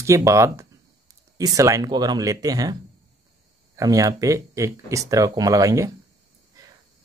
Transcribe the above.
उसके बाद इस लाइन को अगर हम लेते हैं, हम यहाँ पे एक इस तरह कोमा लगाएंगे।